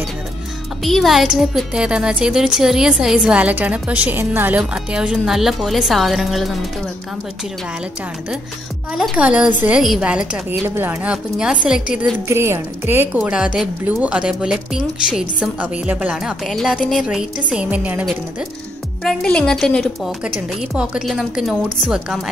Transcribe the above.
വരുന്നത്. അപ്പോൾ ഈ വാലറ്റിന്റെ പ്രത്യേകത എന്ന് വെച്ചാൽ ഇതൊരു ചെറിയ സൈസ് വാലറ്റാണ്. പക്ഷേ എന്നാലും അത്യാവശ്യം നല്ല പോലെ സാധനങ്ങൾ നമുക്ക് വെക്കാൻ പറ്റിയൊരു വാലറ്റാണിത്. പല കളേഴ്സ് ഈ വാലറ്റ് അവൈലബിൾ ആണ്. അപ്പോൾ ഞാൻ സെലക്ട് ചെയ്തത് ഗ്രേ ആണ്. ഗ്രേ കൂടാതെ ബ്ലൂ അതേപോലെ പിങ്ക് ഷെയ്ഡ്സും അവൈലബിൾ ആണ്. അപ്പോൾ എല്ലാത്തിന്റെയും റേറ്റ് സെയിം തന്നെയാണ് വരുന്നത്. ഫ്രണ്ടിൽ ഇങ്ങനെ തന്നെ ഒരു പോക്കറ്റ് ഉണ്ട്. ഈ പോക്കറ്റിൽ നമുക്ക് നോട്ട്സ് വെക്കാം.